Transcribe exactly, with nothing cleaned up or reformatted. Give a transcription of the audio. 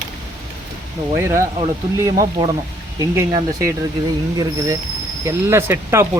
இந்த ஒயரை அவ்வளோ துல்லியமாக போடணும். எங்கெங்கே அந்த சைடு இருக்குது, இங்கே இருக்குது, எல்லாம் செட்டாக போட்டு.